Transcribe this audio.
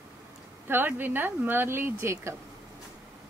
Third winner Merly Jacob.